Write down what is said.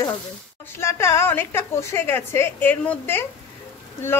হবে। মশলাটা অনেকটা কষে গেছে, এর মধ্যে।